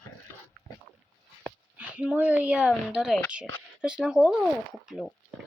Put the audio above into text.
Може, я, до речі, щось на голову куплю.